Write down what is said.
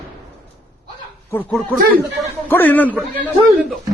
ಕೊಡು ಕೊಡು ಕೊಡು ಕೊಡು, ಇನ್ನೊಂದು ಕೊಡು.